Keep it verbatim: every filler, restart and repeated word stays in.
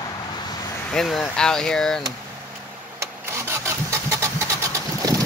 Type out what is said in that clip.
In the out here and.